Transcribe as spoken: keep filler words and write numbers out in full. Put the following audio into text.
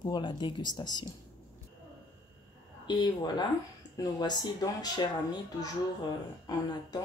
Pour la dégustation. Et voilà, nous voici donc, chers amis, toujours euh, en attente.